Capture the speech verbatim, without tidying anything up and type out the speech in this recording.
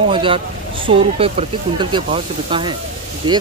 हज़ार सौ रुपये प्रति क्विंटल के भाव से बिका है। देख।